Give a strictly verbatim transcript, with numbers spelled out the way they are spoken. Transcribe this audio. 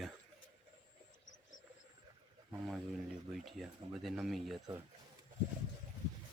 આમાં જોઈ લ્યો, બેઠિયા બધે નમી ગયા તલ.